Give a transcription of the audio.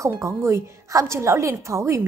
Không có người, Hạm trưởng lão liền phá hủy.